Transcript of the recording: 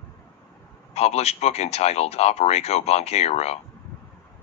Published book entitled Operacao Banqueiro.